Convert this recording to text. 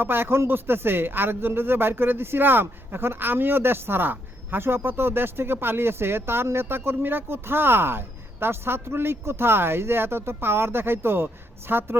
আপা এখন বুঝতেছে আরেকজনের যে বাইর করে দিছিলাম, এখন আমিও দেশ ছাড়া। হাসু আপা তো দেশ থেকে পালিয়েছে, তার নেতাকর্মীরা কোথায়, তার ছাত্রলীগ কোথায়? এই যে এত এত পাওয়ার দেখাইতো ছাত্র।